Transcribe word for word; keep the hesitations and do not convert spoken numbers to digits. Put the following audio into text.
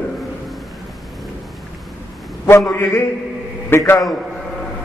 Cuando llegué, becado.